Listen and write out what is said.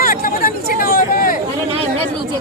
આટલા બધા નીચે ના આવે. અરે ના, એમને જ નીચે.